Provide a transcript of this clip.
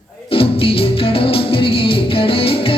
పుట్టి ఎక్కడో పెరిగి ఇక్కడే.